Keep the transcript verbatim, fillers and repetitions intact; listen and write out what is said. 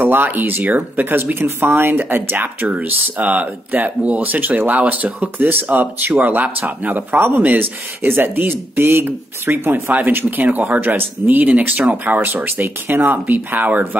A lot easier because we can find adapters uh, that will essentially allow us to hook this up to our laptop. Now the problem is, is that these big three point five inch mechanical hard drives need an external power source. They cannot be powered